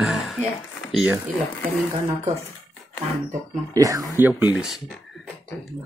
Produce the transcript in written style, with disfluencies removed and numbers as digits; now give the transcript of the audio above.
Ya. Iya. Ilok kening kono ke tanduk mah. Iya, beli sih.